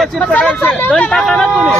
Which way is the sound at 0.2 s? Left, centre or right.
Centre.